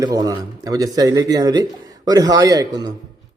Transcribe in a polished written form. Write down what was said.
ഫോണാണ്. അപ്പോൾ ജസ്റ്റ് അതിലേക്ക് ഞാനൊരു ഹായ് അയക്കുന്നു.